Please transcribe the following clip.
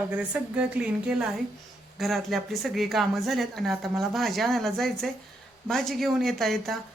वगैरे सगळं क्लीन केलं आहे. घरातली आपली सगळी कामं झाल्यात आणि आता मला भाजी आणायला जायचं आहे. भाजी घेऊन येता येता.